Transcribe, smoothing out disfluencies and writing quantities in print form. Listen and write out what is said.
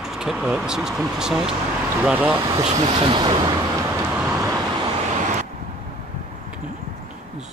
Essex countryside, the Radha Krishna Temple. Okay.